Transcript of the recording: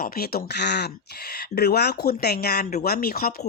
อเพศตรงข้าม หรือว่าคุณแต่งงานหรือว่ามีครอบครัว